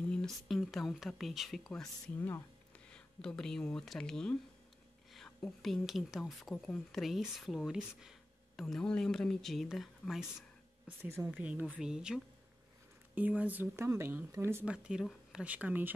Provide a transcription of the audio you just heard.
Meninos, então o tapete ficou assim, ó. Dobrei o outro ali. O pink, então, ficou com 3 flores. Eu não lembro a medida, mas vocês vão ver aí no vídeo. E o azul também. Então, eles bateram praticamente.